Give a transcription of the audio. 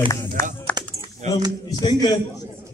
Ich denke,